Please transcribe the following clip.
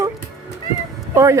Oya.